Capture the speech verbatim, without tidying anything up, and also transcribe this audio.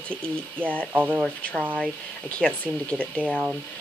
To eat yet, although I've tried. I can't seem to get it down.